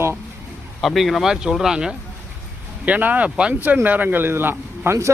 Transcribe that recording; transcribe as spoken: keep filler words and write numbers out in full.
அப்படிங்கிற மாதிரி சொல்கிறாங்க. ஏன்னா ஃபங்க்ஷன் நேரங்கள் இதெல்லாம் ஃபங்க்ஷன்.